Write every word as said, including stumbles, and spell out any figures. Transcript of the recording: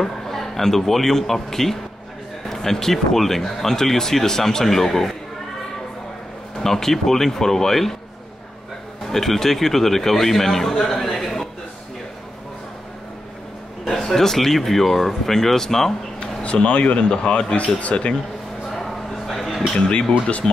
And the volume up key and keep holding until you see the Samsung logo. Now keep holding for a while. It will take you to the recovery menu. Just leave your fingers now. So now you are in the hard reset setting. You can reboot the smartphone.